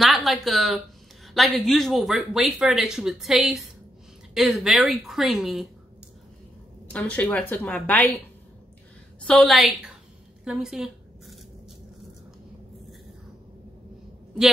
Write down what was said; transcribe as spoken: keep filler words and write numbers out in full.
Not like a like a usual wafer that you would taste. It's very creamy. Let me show you where I took my bite. So like, let me see. Yeah,